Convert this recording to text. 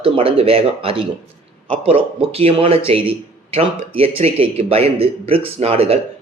மடங்கு வேகம் அதிகம். அப்புறம் முக்கியமான செய்தி, ட்ரம்ப் எச்சரிக்கைக்கு பயந்து பிரிக்ஸ் நாடுகள்.